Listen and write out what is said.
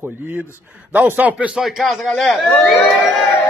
Acolhidos. Dá um salve pessoal em casa, galera!